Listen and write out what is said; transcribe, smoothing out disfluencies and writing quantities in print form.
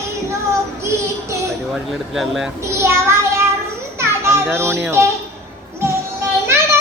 പരിപാടികളെടുത്തിലല്ലേ? 5-6 മണിയാവും.